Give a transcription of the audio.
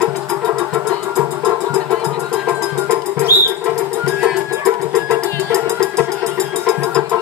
(no speech)